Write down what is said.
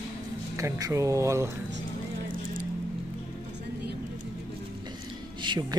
Control. Sugar.